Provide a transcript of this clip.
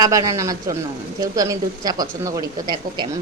বানান আমার জন্য, যেহেতু আমি দুধ চা পছন্দ করি। তো দেখো কেমন।